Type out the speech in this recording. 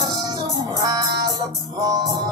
Smile upon.